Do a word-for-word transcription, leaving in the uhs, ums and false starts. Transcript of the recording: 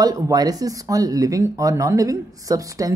Viruses on living or non living substance.